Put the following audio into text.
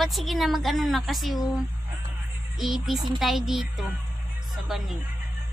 Sige na, mag-ano na kasi oh, iipisin tayo dito sa banig.